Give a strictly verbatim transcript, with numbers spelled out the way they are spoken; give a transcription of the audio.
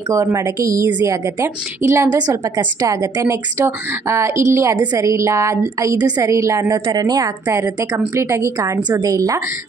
Over ಮಾಡೋಕ್ಕೆ easy ಆಗುತ್ತೆ, ಇಲ್ಲಾಂದರೆ ಸ್ವಲ್ಪ ಕಷ್ಟ ಆಗುತ್ತೆ. ನೆಕ್ಸ್ಟು ಇಲ್ಲಿ ಅದು ಸರಿ ಇಲ್ಲ, ಅದು ಇದು ಸರಿ ಇಲ್ಲ ಅನ್ನೋ ಥರನೇ ಆಗ್ತಾ ಇರುತ್ತೆ, ಕಂಪ್ಲೀಟಾಗಿ ಕಾಣಿಸೋದೇ ಇಲ್ಲ.